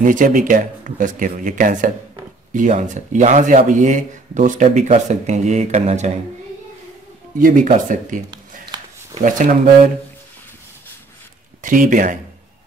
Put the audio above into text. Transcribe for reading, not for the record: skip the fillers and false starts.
नीचे भी क्या है 2 का स्क्वायर रूट, ये कैंसिल, ये आंसर। यहाँ से आप ये दो स्टेप भी कर सकते हैं, ये करना चाहें ये भी कर सकती है। क्वेश्चन नंबर 3 पे आए।